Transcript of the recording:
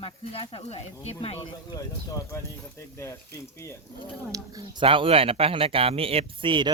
มาเคือซะเอื้อยเก็บใหม่เลย เอื้อยเจ้าจอยไปนี่ก็เต็กแดดปิ้งเปี้ย สาวเอื้อยนะไปทางใดกามี FC เด้อ